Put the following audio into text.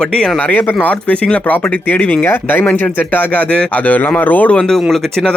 ஏன்னா நிறைய பேர் நார்த் ஃபேசிங்ல ப்ராப்பர்ட்டி தேடுவீங்க, டைமென்ஷன் செட் ஆகாது, அது இல்லாம ரோடு வந்து உங்களுக்கு சின்னதா.